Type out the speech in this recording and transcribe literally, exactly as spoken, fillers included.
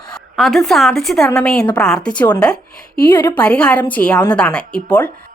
അത് സാധിച്ചു തരണമേ എന്ന് പ്രാർത്ഥിച്ചുകൊണ്ട് ഈ ഒരു പരിഹാരം ചെയ്യാവുന്നതാണ്. ഇപ്പോൾ.